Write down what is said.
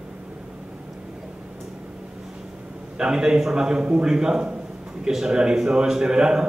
Trámite de información pública que se realizó este verano.